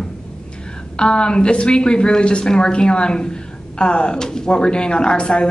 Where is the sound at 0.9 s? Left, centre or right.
Left.